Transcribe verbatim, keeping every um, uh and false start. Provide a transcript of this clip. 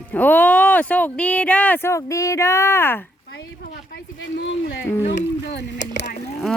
โอ้โชคดีเด้อโชคดีเด้อ ไปเพราะว่าไปสิบเอ็ดโมงเลย อืม ลงเดินนี่แม่นบ่ายโมง เอ